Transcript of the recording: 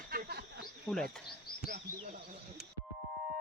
फुल आहेत.